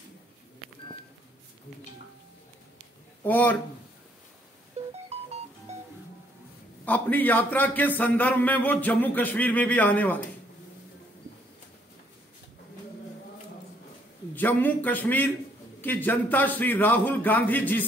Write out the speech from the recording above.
और अपनी यात्रा के संदर्भ में वो जम्मू कश्मीर में भी आने वाले हैं। जम्मू कश्मीर की जनता श्री राहुल गांधी जी।